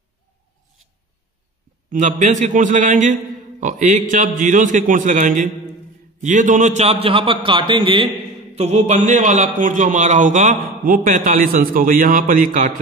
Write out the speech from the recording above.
90 अंश के कोण से लगाएंगे और एक चाप 0 अंश के कोण से लगाएंगे। ये दोनों चाप जहां पर काटेंगे तो वो बनने वाला कोण जो हमारा होगा वो 45 अंश का होगा। यहां पर ये काट।